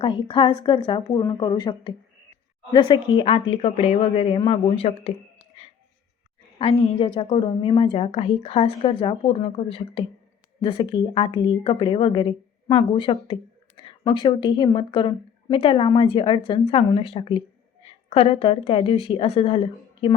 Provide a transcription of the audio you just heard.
काही खास गरजा पूर्ण करू शकते, जसं की आतली कपडे वगैरे मागवू शकते. आणि ज्याच्याकडून मी माझ्या काही खास गरजा पूर्ण करू शकते, जसं की आतली कपडे वगैरे मागवू शकते. मग शेवटी हिंमत करून मी त्याला माझी अडचण सांगूनच टाकली. खरं तर त्या दिवशी असं झालं की.